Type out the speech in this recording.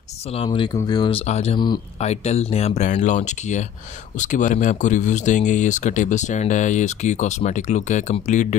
अस्सलाम वालेकुम व्यूअर्स, आज हम आईटेल नया ब्रांड लॉन्च किया है, उसके बारे में आपको रिव्यूज़ देंगे। ये इसका टेबल स्टैंड है, ये इसकी कॉस्मेटिक लुक है, कंप्लीट।